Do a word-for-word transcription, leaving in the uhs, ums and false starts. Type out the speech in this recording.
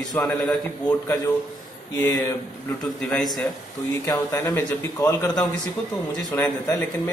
Issue आने लगा कि बोट का जो ये ब्लूटूथ डिवाइस है, तो ये क्या होता है ना, मैं जब भी कॉल करता हूँ किसी को तो मुझे सुनाई देता है, लेकिन मैं।